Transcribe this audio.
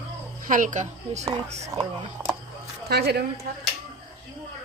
হালকা, বেশি মিক্স করবো না, থাক এরকম থাক।